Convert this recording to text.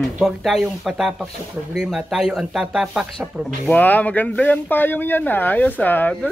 Huwag tayong patapak sa problema, tayo ang tatapak sa problema. Ba, maganda yung payong yan ah. Ayos ah.